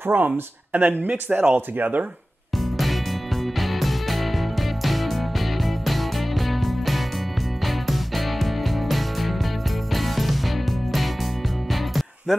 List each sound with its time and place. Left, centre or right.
0.0 s speech: right
3.5 s music: centre
11.7 s music: centre